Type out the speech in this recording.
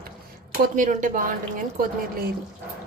కొత్తిమీర ఉంటే బాగుంటుంది కానీ కొత్తిమీర లేదు.